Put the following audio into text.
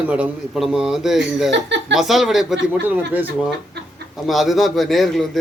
Madam, இப்போ நம்ம வந்து இந்த மசால் வடையை பற்றி மட்டும் நம்ம பேசுவோம். நம்ம அதுதான் இப்போ நேயர்கள் வந்து.